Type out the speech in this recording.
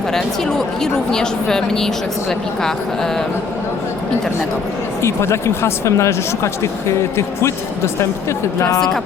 Konferencji i również w mniejszych sklepikach internetowych. I pod jakim hasłem należy szukać tych płyt dostępnych dla Klasyka.